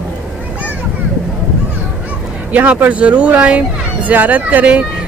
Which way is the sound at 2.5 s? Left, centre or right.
Right.